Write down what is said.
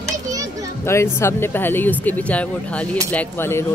और इन सब ने पहले ही उसके बेचारे वो उठा लिए ब्लैक वाले।